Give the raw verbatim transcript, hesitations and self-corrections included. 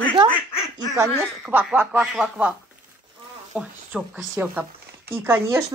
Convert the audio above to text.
Да, и, конечно, ква-ква-ква-ква-ква. Ой, Степка сел там. И, конечно,